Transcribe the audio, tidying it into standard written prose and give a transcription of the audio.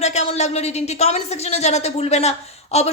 কেমন লাগলো রিডিংটি কমেন্ট সেকশনে জানাতে ভুলবে না। অবশ্যই।